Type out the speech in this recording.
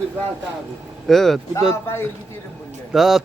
Rahat abi. Evet bu da Daha bayır giderim bunlar. daha.